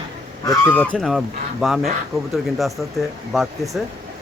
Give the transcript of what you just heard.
দেখতে পাচ্ছেন আমার বামে কবুতর কিন্তু আস্তে আস্তে বাড়তেছে।